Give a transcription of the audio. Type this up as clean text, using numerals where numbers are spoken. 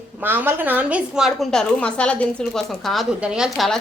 మామూలుగా నాన్ వెజ్కి వాడుకుంటారు, మసాలా దినుసుల కోసం కాదు. ధనియాలు చాలా.